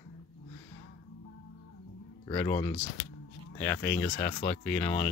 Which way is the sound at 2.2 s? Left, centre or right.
Centre.